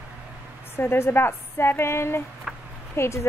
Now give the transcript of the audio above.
So there's about 7 pages.